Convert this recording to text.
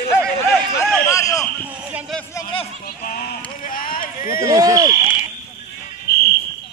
Andrés.